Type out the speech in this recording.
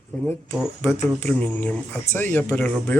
Фонять по бета-випромінюванням. А це я переробив.